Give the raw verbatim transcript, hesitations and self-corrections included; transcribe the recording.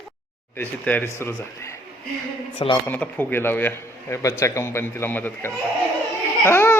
त्याची तयारी सुरू झाली. चला, आपण आता फुगे लावूया. हे बच्चा कंपनी तिला मदत करतात. हा.